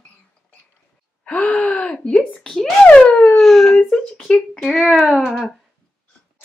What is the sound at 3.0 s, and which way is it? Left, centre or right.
Speech, centre.